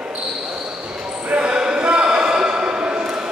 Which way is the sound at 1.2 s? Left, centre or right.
Right.